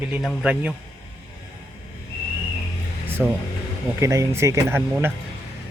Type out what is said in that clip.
Bili ng brand new. So, okay na yung second hand muna.